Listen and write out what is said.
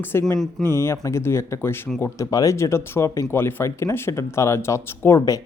Segment নিয়ে আপনাকে দুই একটা কোয়েশ্চেন করতে পারে, যেটা থ্রু আপনি কোয়ালিফাইড কিনা সেটা তারা জাজ করবে।